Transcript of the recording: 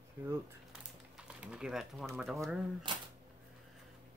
Cute. I'm gonna give that to one of my daughters.